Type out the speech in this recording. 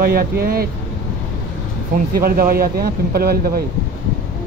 दवाई आती है, फुंसी वाली दवाई आती है ना, पिंपल वाली दवाई।